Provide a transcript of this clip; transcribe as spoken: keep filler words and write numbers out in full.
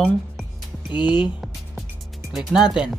I-click natin.